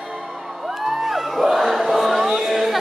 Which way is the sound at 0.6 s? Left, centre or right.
Centre.